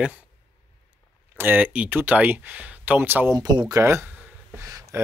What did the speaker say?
I tutaj tą całą półkę.